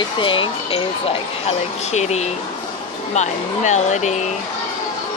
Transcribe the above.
Everything is like Hello Kitty, My Melody.